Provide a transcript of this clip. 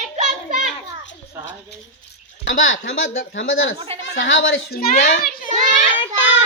थांबा थांबा थांबा जरा. 6 वर 0.